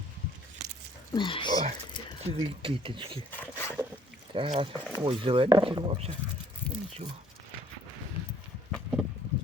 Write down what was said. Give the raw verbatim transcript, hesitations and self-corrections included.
Ой, ці китички. Так, ой, зелений зірвався. Ну, нічого.